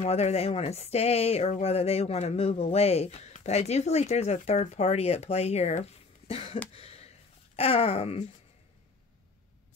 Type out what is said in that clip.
Whether they want to stay or whether they want to move away. But I do feel like there's a third party at play here.